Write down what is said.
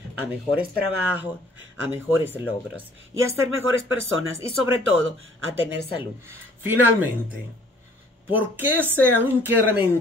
A mejores trabajos, a mejores logros y a ser mejores personas y sobre todo a tener salud. Finalmente, ¿por qué se han incrementado?